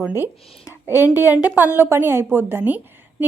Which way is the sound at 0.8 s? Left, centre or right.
Left.